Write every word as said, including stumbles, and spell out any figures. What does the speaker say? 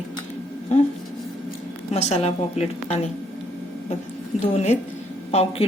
हं? मसाला पॉपलेट पाणी बघा, दोन आहेत, पाव किलो.